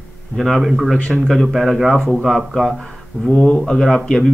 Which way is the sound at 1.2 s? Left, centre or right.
Centre.